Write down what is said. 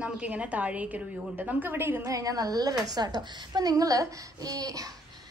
നമുക്കിങ്ങനെ താഴേക്കൊരു വ്യൂ ഉണ്ട്. നമുക്കിവിടെ ഇരുന്ന് കഴിഞ്ഞാൽ നല്ല രസമാട്ടോ. അപ്പം നിങ്ങൾ ഈ